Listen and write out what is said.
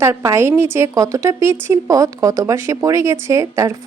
তার পায়ের নিচে কতটা পিচ্ছিল পথ, কতবার সে পড়ে গেছে, তার।